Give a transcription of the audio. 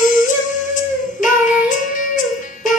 മഴയും.